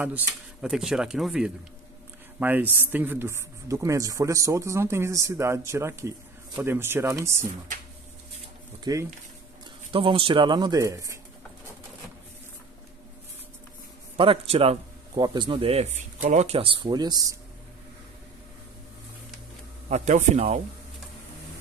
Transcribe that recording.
Vai ter que tirar aqui no vidro. Mas tem documentos de folhas soltas, não tem necessidade de tirar aqui. Podemos tirar lá em cima. Ok? Então vamos tirar lá no DF. Para tirar cópias no DF, coloque as folhas até o final.